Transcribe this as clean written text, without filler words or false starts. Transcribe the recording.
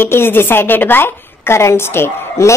Is decided by current state.